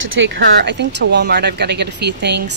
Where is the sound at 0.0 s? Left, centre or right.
Right.